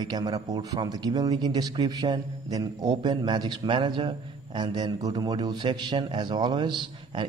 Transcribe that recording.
Camera port from the given link in description, then open Magisk Manager and then go to module section as always and